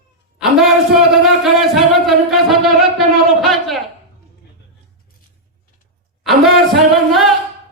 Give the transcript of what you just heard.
आमदार दादा काळे साहेबांचा विकासाचा रथ त्यांना रोखायचा आहे. आमदार साहेबांना.